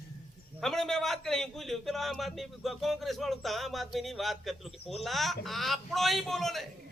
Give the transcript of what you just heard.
હમણાં મેં વાત કરી, ગુલ્યું પેલો આમ આદમી કોંગ્રેસ વાળું તો આમ આદમીની વાત કરતું કે ઓલા આપણો અહીં બોલો ને.